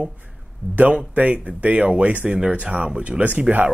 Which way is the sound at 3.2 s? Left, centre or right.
Right.